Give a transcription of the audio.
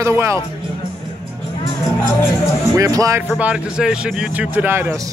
The wealth. We applied for monetization, YouTube denied us.